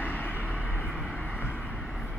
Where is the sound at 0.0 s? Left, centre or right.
Left.